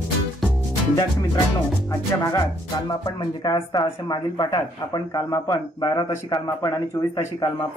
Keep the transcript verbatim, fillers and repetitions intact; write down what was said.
विद्यार्थी मित्रांनो, आजच्या भागात कालमापन म्हणजे काय असतं असे मागील पाठात आपण कालमापन, बारा ताशी कालमापन आणि चोवीस ताशी कालमापन.